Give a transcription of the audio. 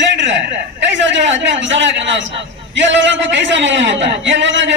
Cylinder है, कैसा जो आदमी गुजारा करना उसको, ये लोगों को कैसा मालूम होता है? ये लोग जो।